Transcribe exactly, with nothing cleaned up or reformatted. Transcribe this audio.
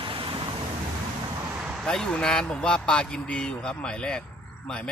ถ้าอยู่นานผมว่าปลากินดีอยู่ครับ หมายแรก หมายแม่